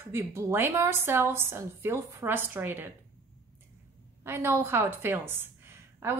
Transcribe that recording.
We blame ourselves and feel frustrated. I know how it feels. I